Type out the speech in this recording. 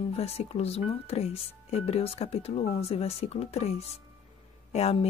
Versículos 1 ao 3. Hebreus capítulo 11, versículo 3. É a